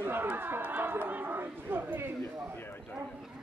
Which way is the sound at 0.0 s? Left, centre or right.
Right.